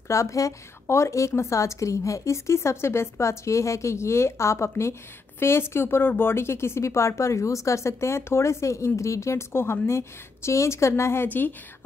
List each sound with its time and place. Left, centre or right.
0.1 s speech: left
11.2 s a woman's voice: left